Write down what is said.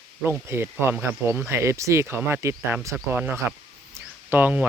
ลงเพจพร้อมครับผมให้ FC เขามาติดตามสกอนเนาะครับ ต่องวด